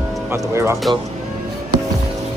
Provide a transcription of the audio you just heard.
Out the way, Rocco.